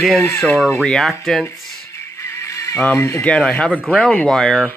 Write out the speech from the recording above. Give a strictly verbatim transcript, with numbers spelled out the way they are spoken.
Or reactance. Um, again, I have a ground wire.